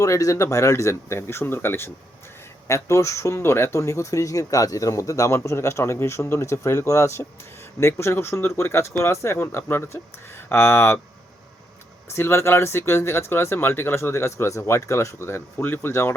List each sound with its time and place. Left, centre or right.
0.0 s speech: left
12.1 s speech: left